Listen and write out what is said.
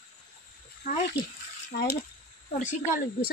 आयो कि? आयो ल। एउटा सिङ्गाले घुस।